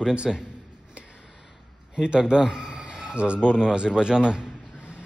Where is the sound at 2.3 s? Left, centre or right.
Right.